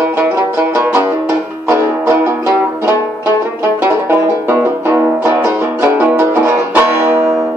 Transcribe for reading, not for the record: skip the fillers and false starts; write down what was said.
(no speech)